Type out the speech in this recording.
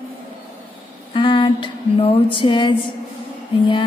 8, 9 છે જ અહીંયા.